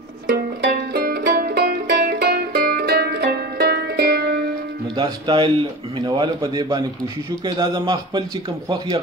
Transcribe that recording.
نو دا سټایل مینوالو په دې باندې کوشش وکړي. دا زما خپل چې کوم خوښ.